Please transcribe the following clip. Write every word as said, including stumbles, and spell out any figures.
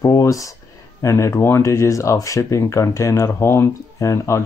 Pros and advantages of shipping container homes and.